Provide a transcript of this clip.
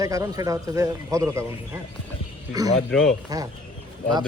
কারণ সেটা হচ্ছে যে ভদ্রতা বন্ধু। হ্যাঁ। তুই ভদ্র। হ্যাঁ।